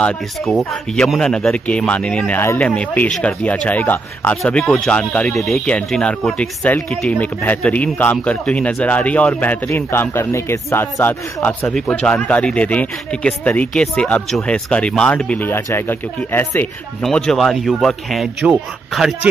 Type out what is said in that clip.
इसको यमुनानगर के माननीय न्यायालय में पेश कर दिया जाएगा। आप सभी को जानकारी दे दें कि anti narcotics cell की टीम एक बेहतरीन काम करती हुई नजर आ रही है और बेहतरीन काम करने के साथ साथ आप सभी को जानकारी दे दें कि किस तरीके से अब जो है इसका रिमांड भी लिया जाएगा, क्योंकि ऐसे नौजवान युवक हैं जो खर्चे।